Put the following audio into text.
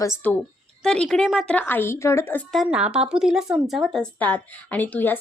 असतो. तर इकडे मात्र आई रडत असताना बापू तिला समजावत असतात आणि तू या.